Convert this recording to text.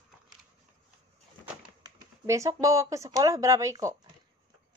Besok bawa ke sekolah berapa iko?